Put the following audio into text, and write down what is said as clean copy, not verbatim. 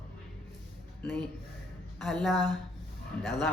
നീ അല്ല, എന്റെ.